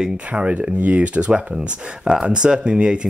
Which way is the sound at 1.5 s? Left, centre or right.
Centre.